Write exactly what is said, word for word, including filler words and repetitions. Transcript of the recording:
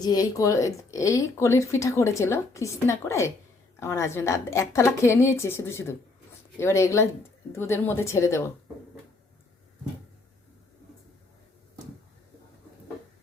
যে এই এই কলির পিঠা করেছিল কৃষ্ণা করে আমার হাজব্যান্ড, এক থালা খেয়ে নিয়েছে শুধু শুধু। এবার এগুলা দুধের মধ্যে ছেড়ে দেবো।